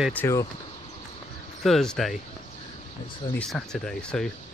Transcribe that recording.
Here till Thursday. It's only Saturday, so.